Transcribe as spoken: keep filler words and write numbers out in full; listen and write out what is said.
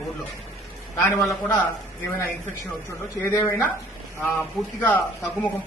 ఊర్లో. దానివల్ల కూడా ఏమైనా ఇన్ఫెక్షన్ వచ్చి ఉండొచ్చు. ఏదేమైనా ఆ, పూర్తిగా తగ్గుముఖం.